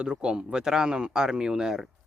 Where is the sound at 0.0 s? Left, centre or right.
Right.